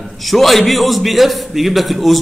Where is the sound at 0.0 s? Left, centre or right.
Centre.